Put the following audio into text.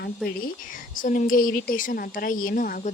ಮಾಡಬೇಡಿ. ಸೊ ನಿಮಗೆ ಇರಿಟೇಷನ್ ಆ ಥರ ಏನೂ ಆಗೋದಿಲ್ಲ.